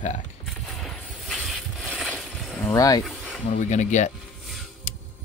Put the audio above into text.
Pack. All right, what are we going to get?